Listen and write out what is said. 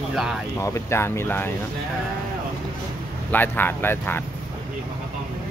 มีลาย อ๋อเป็นจานมีลายเนอะ ลายถาดลายถาด